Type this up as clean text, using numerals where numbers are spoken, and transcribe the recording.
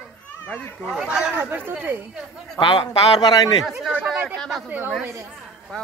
পাওয়ার বাড়ায়নি।